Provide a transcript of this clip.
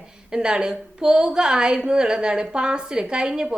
എന്താണ്? പോവുക ആയിരുന്നു എന്നുള്ളതാണ്. പാസ്റ്റിൽ കഴിഞ്ഞ.